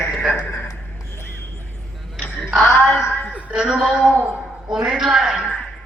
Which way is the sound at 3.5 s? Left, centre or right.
Centre.